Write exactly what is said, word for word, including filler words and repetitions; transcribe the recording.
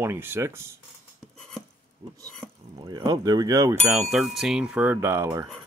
twenty-six. Oops. Oh, there we go. We found thirteen for a dollar.